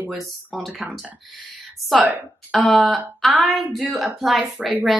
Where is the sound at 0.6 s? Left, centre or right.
Centre.